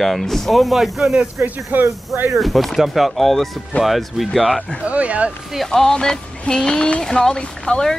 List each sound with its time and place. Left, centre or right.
0.0 s speech: centre
1.4 s speech: right
2.3 s speech: centre
4.8 s speech: right
5.7 s speech: centre